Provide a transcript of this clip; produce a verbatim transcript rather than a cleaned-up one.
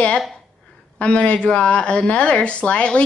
I'm going to draw another slightly